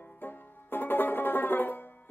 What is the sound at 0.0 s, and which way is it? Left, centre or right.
Music, left.